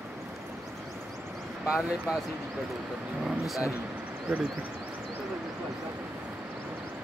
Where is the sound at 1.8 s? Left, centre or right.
Centre.